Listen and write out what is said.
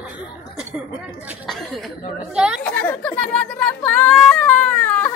ఏం చదువుకున్నారు?